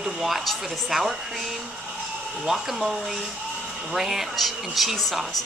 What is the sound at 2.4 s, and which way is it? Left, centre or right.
A woman's voice, centre.